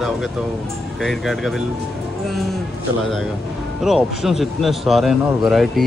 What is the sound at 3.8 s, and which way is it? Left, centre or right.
Speech, centre.